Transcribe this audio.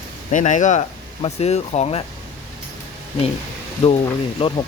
ไหนๆก็มาซื้อของแล้ว นี่ดูนี่รถ